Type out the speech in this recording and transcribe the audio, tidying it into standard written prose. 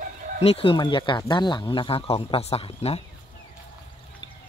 นี่คือบรรยากาศด้านหลังนะคะของปราสาทนะ